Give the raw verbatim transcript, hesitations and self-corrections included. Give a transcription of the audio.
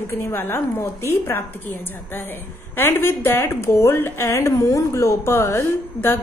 चमकने वाला मोती प्राप्त किया जाता है। And with that gold and moon glow pearl, the.